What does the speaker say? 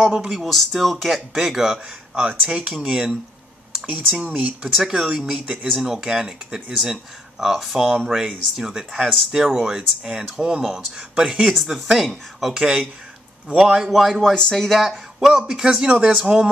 Probably will still get bigger taking in eating meat, particularly meat that isn't organic, that isn't farm raised, you know, that has steroids and hormones. But here's the thing, okay? Why do I say that? Well, because, you know, there's hormones.